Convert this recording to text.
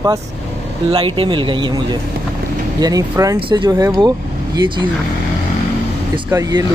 पास लाइटें मिल गई हैं मुझे, यानी फ्रंट से जो है वो ये चीज़, इसका ये।